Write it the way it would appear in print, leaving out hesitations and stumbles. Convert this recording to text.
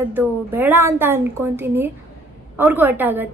ಅದು ಬೇಡ ಅಂತ ಅನ್ಕೊತೀನಿ, ಅವ್ರಿಗೂ ಹರ್ಟ್ ಆಗುತ್ತೆ.